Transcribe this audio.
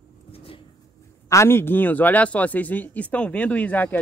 Amiguinhos, olha só, vocês estão vendo o Isaac.